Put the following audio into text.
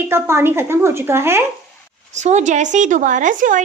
1 cup पानी ख़त्म हो चुका है। सो जैसे ही दोबारा से ऑयल।